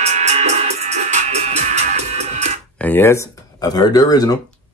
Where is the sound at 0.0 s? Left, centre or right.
Centre.